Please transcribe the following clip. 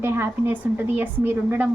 Happiness ఉంటుంది. Yes, మీరు ఉండడం.